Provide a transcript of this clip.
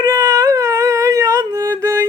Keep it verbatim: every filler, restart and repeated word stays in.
Yandı.